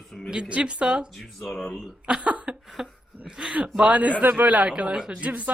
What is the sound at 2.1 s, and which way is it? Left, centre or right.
Speech, right.